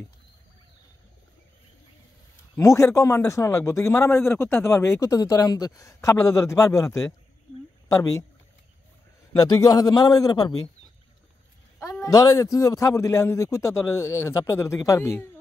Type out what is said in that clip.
মুখের কমান্ডে শোনা লাগবো। তুই কি মারামারি করে কুত্তা হাতে পারবি? এই কুত্তা তুই তোর এখন খাবলাতে ধরে তুই পারবি ওর হাতে? পারবি না? তুই কি ওর হাতে মারামারি করে পারবি? ধরে যে তুই থাপড় দিলে এখন যদি কুত্তা তোর ঝাপটা ধরে তুই কি পারবি?